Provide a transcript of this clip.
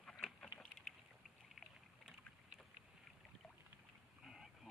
Alright, come